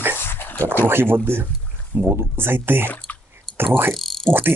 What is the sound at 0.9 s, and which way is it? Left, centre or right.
Speech, right.